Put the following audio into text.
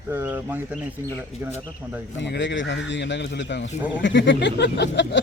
මං හිතන්නේ සිංහල ඉගෙන ගත්තොත් හොඳයි කියලා. நீங்க இடைக்கிடையே சந்திச்சீங்கன்னா எங்களுக்கு சொல்லித்தாங்க. ඔව්.